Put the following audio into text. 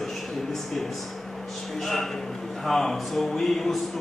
In this case. Special. So we used to.